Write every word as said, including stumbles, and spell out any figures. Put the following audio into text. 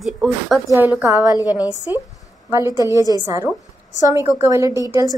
ఉపాధ్యాయులు కావాలి అనేసి వాళ్ళు తెలియజేశారు. సో మీకు ఒకవేళ డీటెయిల్స్.